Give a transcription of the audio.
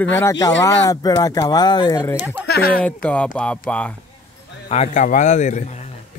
Primera acabada, pero acabada de respeto, papá. Acabada de respeto.